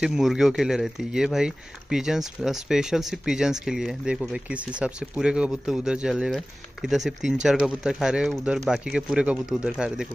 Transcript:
सिर्फ मुर्गियों के लिए रहती है। ये भाई पिजन्स स्पेशल सिर्फ पिजन्स के लिए है। देखो भाई किस हिसाब से पूरे कबूतर उधर चले गए, इधर सिर्फ 3-4 कबूतर खा रहे हैं, उधर बाकी के पूरे कबूतर उधर खा रहे हैं। देखो।